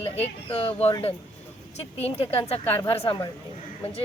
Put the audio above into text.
एक वॉर्डन जी तीन ठिकाणचा कारभार सांभाळते म्हणजे.